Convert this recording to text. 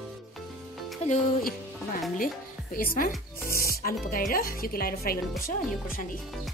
Hello, अब हामीले यसमा आलु पकाएर यो केलाएर फ्राई गर्नुपर्छ। अनि यो खोर्सानी।